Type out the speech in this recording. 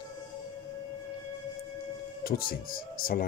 Totsiens. Sal.